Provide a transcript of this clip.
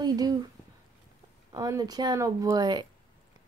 Do on the channel, but.